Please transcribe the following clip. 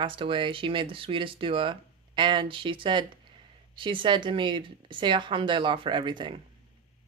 Passed away, she made the sweetest dua, and she said to me, say alhamdulillah for everything.